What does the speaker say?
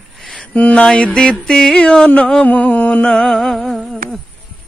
নাই দ্বিতীয় নমুনা।